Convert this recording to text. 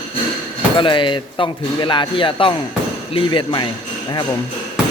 ก็เลยต้องถึงเวลาที่จะต้อง rivet ใหม่นะครับผม